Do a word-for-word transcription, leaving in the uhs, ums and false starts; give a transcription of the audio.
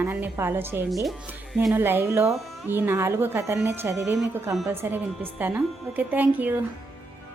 ఛానల్ని ఫాలో చేయండి. నేను లైవ్లో ఈ నాలుగు కథల్ని చదివి మీకు కంపల్సరీ వినిపిస్తాను. Okay, thank you.